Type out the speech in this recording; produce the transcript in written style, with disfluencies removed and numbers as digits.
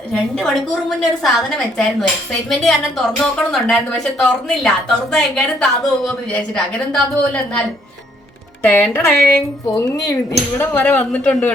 2 മണിക്കൂർ മുന്നേ ഒരു സാധനം വെച്ചായിരുന്നു. എക്സൈറ്റ്മെന്റ് കാരണം തുറന്നു നോക്കണമെന്നുണ്ടായിരുന്നു, പക്ഷെ തുറന്നില്ല. തുറന്ന എങ്ങനെ താതു പോകുമെന്ന് വിചാരിച്ചിട്ട് അങ്ങനെ താതു പോകില്ല. എന്നാലും ടേണ്ടടേങ് പൊങ്ങി ഇവിടെ വരെ വന്നിട്ടുണ്ട്.